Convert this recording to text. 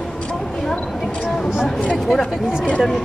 ほら、見つけた。